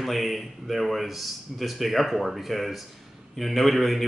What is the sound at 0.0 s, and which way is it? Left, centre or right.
Speech, centre.